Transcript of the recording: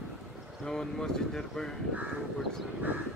Now one more ginger bird, two birds.